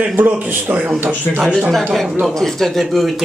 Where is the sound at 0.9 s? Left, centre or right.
Right.